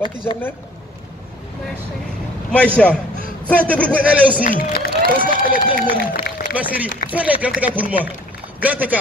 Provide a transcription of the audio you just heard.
What is your name? Maïcha. Faites des bruit pour elle aussi. Franchement, elle est bien jolie. Ma chérie, fais les grands écarts pour moi. Grand écart.